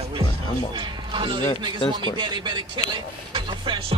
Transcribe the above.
Handball. What is that? Tennis court.